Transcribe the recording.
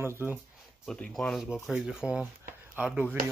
Do, but the iguanas go crazy for them. I'll do a video.